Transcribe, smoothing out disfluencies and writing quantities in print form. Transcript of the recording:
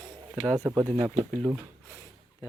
तर अशा पद्धतीने आपलं पिल्लू.